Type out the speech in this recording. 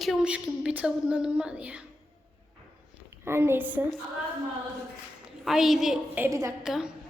Çekiyormuş gibi bir tavırlarım var ya. Her neyse. Haydi bir dakika.